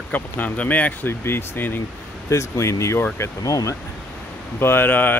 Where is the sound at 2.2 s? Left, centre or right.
Left.